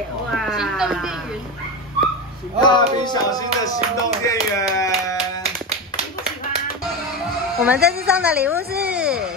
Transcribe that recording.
哇！行动电源。蜡笔小新的行动电源。我们这次送的礼物是。